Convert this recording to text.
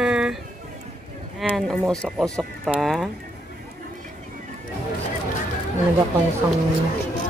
Yan, umuusok-usok pa. Nagakonsang.